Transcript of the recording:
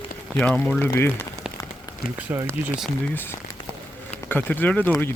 Yağmurlu bir Brüksel gecesindeyiz. Katedrale doğru gidiyoruz.